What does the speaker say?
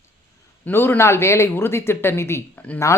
100 நாள் வேலை உறுதி திட்ட நிதி.